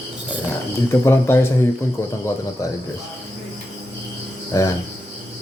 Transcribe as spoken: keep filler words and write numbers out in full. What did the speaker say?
Ayan. Dito pa lang tayo sa hipon, kotang-kota na tayo, guys. Ayan.